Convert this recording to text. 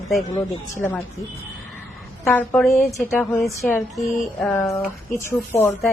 এগুলো দেখছিলাম আর কি। তারপরে যেটা হয়েছে আর কি, কিছু পর্দা।